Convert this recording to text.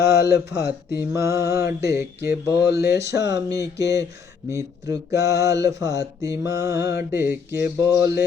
ফাতিমা ডেকে বলে স্বামীকে, মৃত্যুকাল ফাতিমা ডেকে বলে।